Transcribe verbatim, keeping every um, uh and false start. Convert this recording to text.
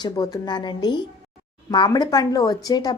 చూపించబోతున్నానండి. మామిడి పండ్లు వచ్చేటప్పుడు.